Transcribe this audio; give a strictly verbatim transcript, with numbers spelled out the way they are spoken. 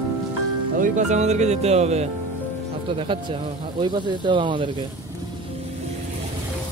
ওই পাশে আমাদেরকে যেতে হবে, হাতটা দেখাচ্ছে, হ্যাঁ ওই পাশে যেতে হবে আমাদেরকে।